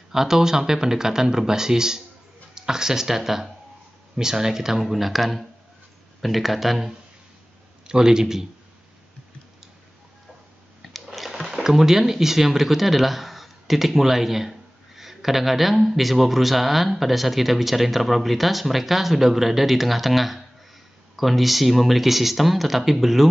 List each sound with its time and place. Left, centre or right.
0.1 s speech: centre
7.8 s speech: centre
11.1 s a sound: centre
11.5 s speech: centre